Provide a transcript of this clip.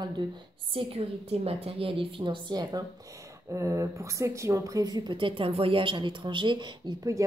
De sécurité matérielle et financière, hein. Pour ceux qui ont prévu peut-être un voyage à l'étranger, il peut y